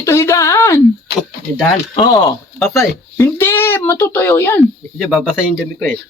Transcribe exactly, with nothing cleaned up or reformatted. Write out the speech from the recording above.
Ito higaan. Eh, dahan. Oo. Basa eh. Hindi, matutuyo yan. Hindi, babasa yung dami ko eh.